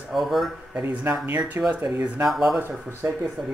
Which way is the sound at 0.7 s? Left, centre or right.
Right.